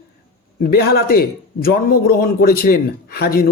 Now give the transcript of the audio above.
বেহালাতে জন্মগ্রহণ করেছিলেন হাজী।